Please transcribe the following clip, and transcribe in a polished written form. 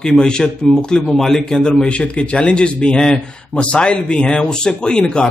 की मईशत, मुख्तलिफ ममालिक के अंदर मईशत के चैलेंजेस भी हैं, मसाइल भी हैं, उससे कोई इनकार।